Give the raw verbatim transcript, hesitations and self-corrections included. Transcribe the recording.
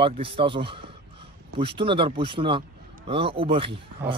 پاک دې ستاسو پشتونه در پشتونه وبخي.